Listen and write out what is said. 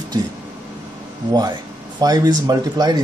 50. Why? 5 is multiplied.